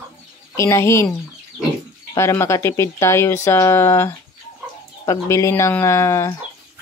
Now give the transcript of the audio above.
inahin para makatipid tayo sa pagbili ng